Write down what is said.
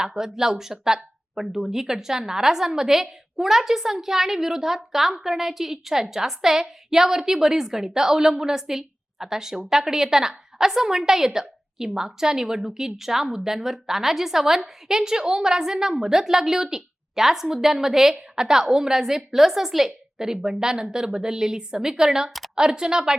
ताकद लावू शकतात. पण दोन्हीकडच्या नाराजांमध्ये कुणाची संख्या आणि विरोधात काम करण्याची इच्छा जास्त आहे यावरती बरीच गणितं अवलंबून असतील. आता शेवटाकडे येताना असं म्हणता येतं की मागच्या निवडणुकीत ज्या मुद्द्यांवर तानाजी सावंत यांची ओमराजेंना मदत लागली होती, त्याच मुद्द्यांमध्ये आता ओमराजे प्लस असले तरी बंडानंतर बदललेली समीकरणं, अर्चना पाटील.